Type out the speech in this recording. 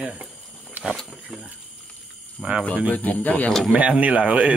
ครับ มาไปที่นี่ หมกถั่วครับผม แม่นนี่แหละเลย